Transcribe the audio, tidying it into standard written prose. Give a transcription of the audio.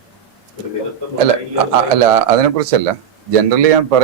അല്ല, അതിനെക്കുറിച്ചല്ല. ജനറലി ഞാൻ.